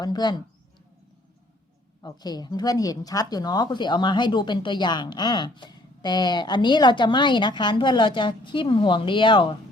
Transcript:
เพื่อนๆโอเคเพื่อนๆเห็นชัดอยู่เนาะคุณสิเอามาให้ดูเป็นตัวอย่าง แต่อันนี้เราจะไม่นะคะเพื่อนเราจะทิ่มห่วงเดียว